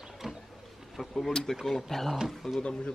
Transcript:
Pak povolíte kolo. Bylo. Pak ho tam můžete.